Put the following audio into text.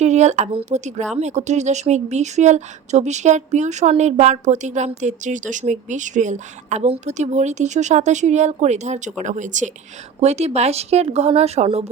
Real এবং প্রতি গ্রাম 31.20 Real. 24 carat pure স্বর্ণের বার প্রতি গ্রাম 33.20 রিয়াল এবং প্রতি ভরি 387 রিয়াল করে ধার্য করা হয়েছে। কুয়েতে 22 ক্যারেট গহনা স্বর্ণ।